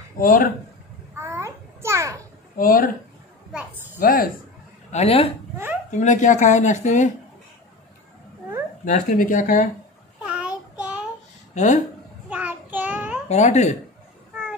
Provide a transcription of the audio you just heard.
और चाय। और बस। बस। आन्या, तुमने क्या खाया नाश्ते में? नाश्ते में क्या खाया? हैं? पराठे।